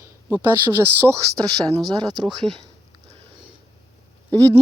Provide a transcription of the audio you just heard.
Бо перше вже сох страшенно, зараз трохи.